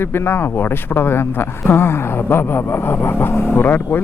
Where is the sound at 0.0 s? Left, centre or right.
Left.